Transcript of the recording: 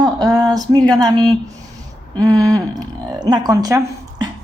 Z milionami na koncie.